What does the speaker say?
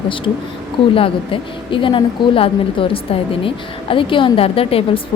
ಅಷ್ಟು ಕೂಲ್ ಆಗುತ್ತೆ. ಈಗ ನಾನು ಕೂಲ್ ಆದಮೇಲೆ ತೋರಿಸ್ತಾ ಇದ್ದೀನಿ. ಅದಕ್ಕೆ ಒಂದು ಅರ್ಧ ಟೇಬಲ್ ಸ್ಪೂನ್.